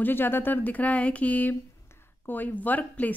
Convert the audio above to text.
मुझे ज़्यादातर दिख रहा है कि कोई वर्क प्लेस।